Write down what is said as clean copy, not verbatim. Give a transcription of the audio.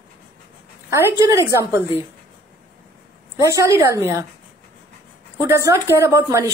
আরেকজনের example দিই, Vaishali Dalmia, who does not care about money.